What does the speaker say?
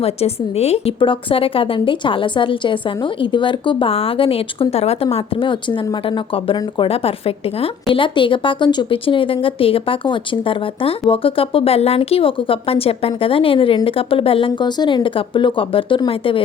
వచ్చేసింది. ఇప్పుడు ఒకసారే కాదండి, చాలా సార్లు చేశాను. ఇది వరకు బాగా నేర్చుకున్న తర్వాత మాత్రమే వచ్చిందనమాట నా కొబ్బరి కూడా పర్ఫెక్ట్ గా. ఇలా తీగపాకం చూపించిన విధంగా తీగపాకం వచ్చిన తర్వాత ఒక కప్పు బెల్లానికి ఒక కప్పు అని చెప్పాను కదా, నేను 2 కప్పుల బెల్లం కోసం 2 కప్పులు కొబ్బరి తురుము అయితే.